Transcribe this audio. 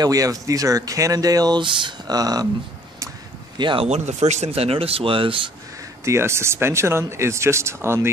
We have, these are Cannondales. Yeah, one of the first things I noticed was the suspension is just on the